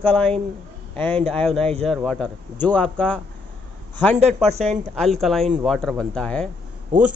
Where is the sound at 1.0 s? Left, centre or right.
Centre.